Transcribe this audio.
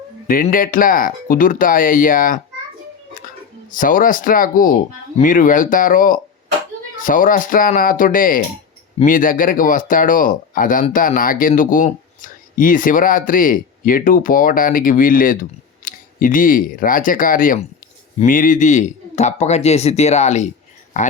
రెండెట్లా కుదురుతాయ్యా? సౌరాష్ట్రకు మీరు వెళ్తారో, సౌరాష్ట్రనాథుడే మీ దగ్గరికి వస్తాడో అదంతా నాకెందుకు? ఈ శివరాత్రి ఎటూ పోవటానికి వీల్లేదు. ఇది రాచకార్యం. మీరిది తప్పక చేసి తీరాలి.